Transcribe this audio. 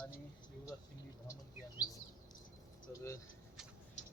आणि युवराज सिंगनी धामणकी आणले तर.